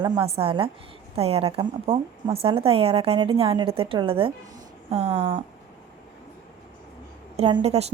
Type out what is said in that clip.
മസാല തയ്യാറാക്കാം. അപ്പോൾ മസാല തയ്യാറാക്കാനായിട്ട് ഞാൻ എടുത്തിട്ടുള്ളത് 2 കഷ്ണം.